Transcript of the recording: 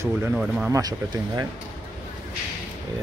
You know, them a mash up the thing, right? Yeah.